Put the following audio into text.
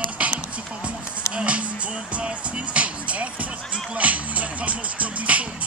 Chicks if I want some ass. Gon' blast me first, ask questions last. That's how most of these.